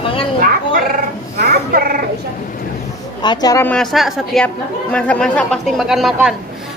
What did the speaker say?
Mangan. Lapar, lapar. Acara masak, setiap masak-masak pasti makan-makan.